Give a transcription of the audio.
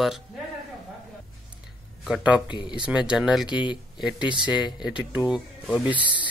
Cut off की, इसमें general की 80 से 82, OBC।